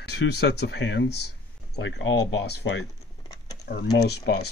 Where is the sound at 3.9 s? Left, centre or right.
Left.